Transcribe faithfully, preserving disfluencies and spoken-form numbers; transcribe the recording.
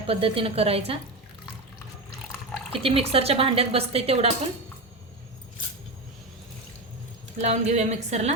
पद्धतीनं करायचा. किती मिक्सरच्या भांड्यात बसतंय तेवढं आपण लावून घेऊया मिक्सरला.